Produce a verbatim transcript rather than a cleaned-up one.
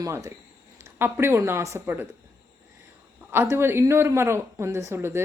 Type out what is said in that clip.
மாதிரி. அப்படி ஒன்று ஆசைப்படுது. அது வந்து இன்னொரு மரம் வந்து சொல்லுது.